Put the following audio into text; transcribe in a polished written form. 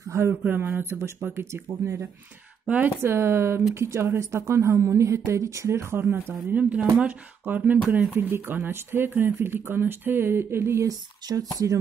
100 գրամանոցը, ոչ պակետիկովները, բայց մի քիչ արհեստական համ ունի, հետը էլի չրեր խառնած ա լինում, դրա համար կառնեմ Գրենֆիլդի կանաչ թեյը, Գրենֆիլդի կանաչ թեյը էլի ես շատ սիրում։